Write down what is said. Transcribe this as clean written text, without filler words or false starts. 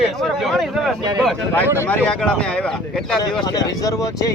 ભાઈ, તમારી આગળ અમે આવ્યા કેટલા દિવસ? રિઝર્વ છે.